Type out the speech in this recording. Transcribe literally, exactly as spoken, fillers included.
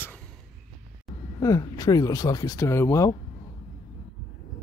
Eh, tree looks like it's doing well.